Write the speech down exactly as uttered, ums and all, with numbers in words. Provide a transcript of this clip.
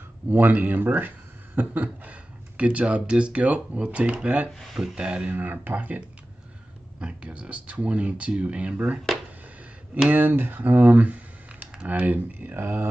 One amber. Good job, Disco. We'll take that, put that in our pocket. That gives us twenty-two amber. And um, I uh,